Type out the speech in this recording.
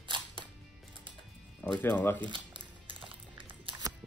Are we feeling lucky?